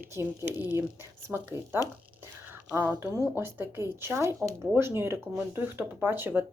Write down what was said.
Відтінки і смаки, так? Тому ось такий чай обожнюю і рекомендую, хто побачив.